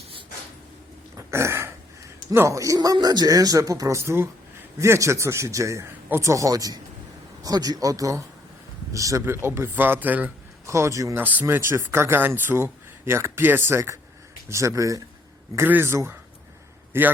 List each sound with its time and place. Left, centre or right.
1.1 s a sound: right
2.3 s speech: right
2.7 s speech: right
9.2 s speech: right
10.7 s speech: right
11.2 s speech: right
11.5 s speech: right
15.5 s speech: right